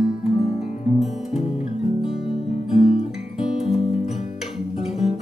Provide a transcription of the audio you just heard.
(no speech)